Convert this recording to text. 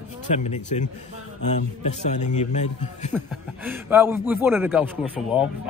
10 minutes in, best signing you've made. Well, we've wanted a goal scorer for a while.